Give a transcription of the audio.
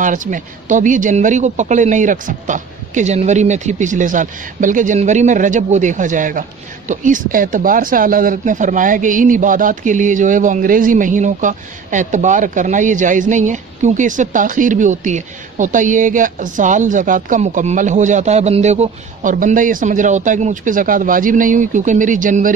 मार्च में, तो अब ये जनवरी को पकड़े नहीं रख सकता कि जनवरी में थी पिछले साल, बल्कि जनवरी में रजब को देखा जाएगा। तो इस एतबार से आला हज़रत ने फरमाया कि इन इबादत के लिए जो है वो अंग्रेज़ी महीनों का एतबार करना ये जायज़ नहीं है, क्योंकि इससे ताख़ीर भी होती है। होता ये है कि साल ज़कात का मुकम्मल हो जाता है बंदे को, और बंदा ये समझ रहा होता है कि मुझ पर ज़कात वाजिब नहीं हुई क्योंकि मेरी जनवरी।